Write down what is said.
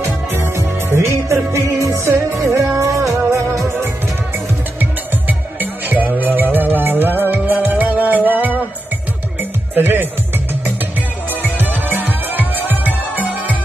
Vítr píseň hrává. La la la la la la la la la. Teď vy.